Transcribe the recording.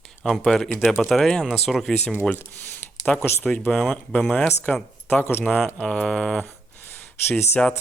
Ампер іде батарея на 48 вольт. Також стоїть БМС, також на 60.